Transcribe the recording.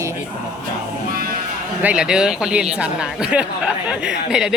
ได้ละเด้อคอนเทนต์ฉันนะ ได้ละเด้อ